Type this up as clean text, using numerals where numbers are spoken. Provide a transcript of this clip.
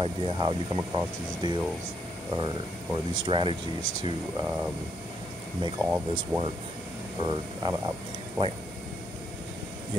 Idea how you come across these deals or these strategies to make all this work, or I like.